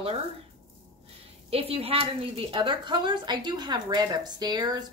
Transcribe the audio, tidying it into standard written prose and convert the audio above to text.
If you had any of the other colors, I do have red upstairs,